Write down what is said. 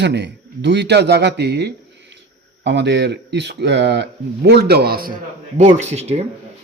এখানে দুইটা জায়গাতেই আমাদের বোল্ট দেওয়া আছে, বোল্ট সিস্টেম।